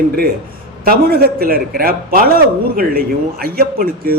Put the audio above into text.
என்று தமிழகத்தில் இருக்கிற பல ஊர்கள்லையும் ஐயப்பனுக்கு